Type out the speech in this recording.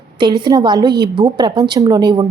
తెలిసిన వాళ్ళు ఈ భూ ప్రపంచంలోనే.